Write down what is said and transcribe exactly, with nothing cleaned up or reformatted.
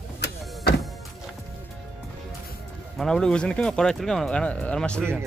Mana bular o'zinikimi, qoraytirilgan, ana almashtirilgan.